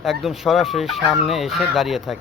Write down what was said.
একদম সরাসরি সামনে এসে দাঁড়িয়ে থাকে।